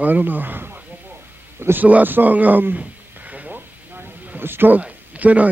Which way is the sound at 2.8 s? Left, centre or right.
Right.